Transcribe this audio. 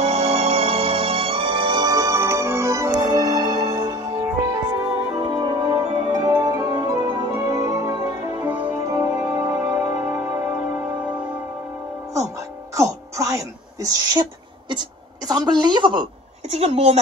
Oh my God, Brian, this ship, it's unbelievable. It's even more